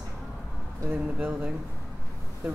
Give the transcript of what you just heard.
within the building. The